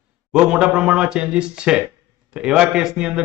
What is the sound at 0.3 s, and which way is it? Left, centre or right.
Speech, centre.